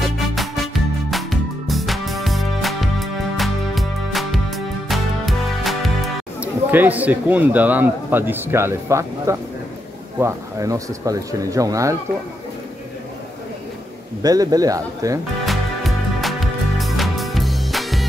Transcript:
Ok, seconda rampa di scale fatta. Qua alle nostre spalle ce n'è già un altro. Belle belle alte.